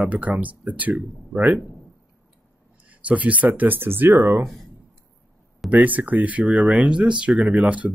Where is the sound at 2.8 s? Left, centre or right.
Centre.